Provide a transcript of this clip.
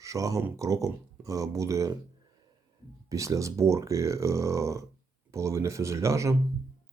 Шагом, кроком буде після зборки половини фюзеляжа.